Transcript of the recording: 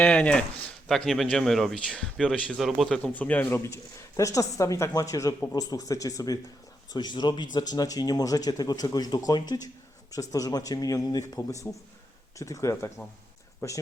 Nie, nie, tak nie będziemy robić. Biorę się za robotę tą, co miałem robić. Też czasami tak macie, że po prostu chcecie sobie coś zrobić, zaczynacie i nie możecie tego czegoś dokończyć, przez to, że macie milion innych pomysłów? Czy tylko ja tak mam? Właśnie.